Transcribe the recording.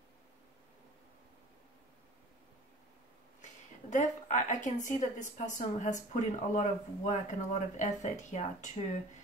I can see that this person has put in a lot of work and a lot of effort here to